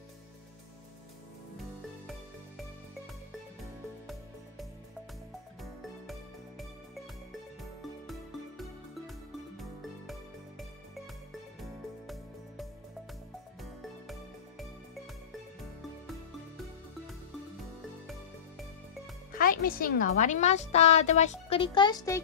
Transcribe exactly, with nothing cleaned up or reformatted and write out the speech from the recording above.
はい、ミシンが終わりました。ではひっくり返してい